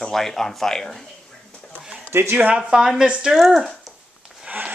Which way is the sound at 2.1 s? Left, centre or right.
Right.